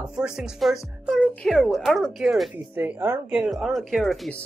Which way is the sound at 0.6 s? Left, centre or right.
Centre.